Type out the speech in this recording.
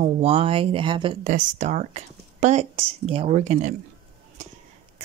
Why they have it this dark, but yeah, we're gonna.